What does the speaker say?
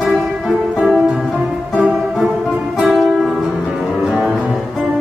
(no speech)